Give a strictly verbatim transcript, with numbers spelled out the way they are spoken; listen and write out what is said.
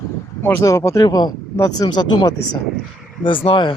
Можливо, потрібно над цим задуматися. Не знаю.